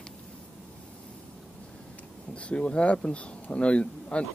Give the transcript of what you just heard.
Let's see what happens. I know you.